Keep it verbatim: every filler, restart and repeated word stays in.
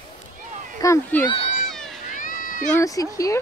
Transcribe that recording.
Come here. You wanna sit here?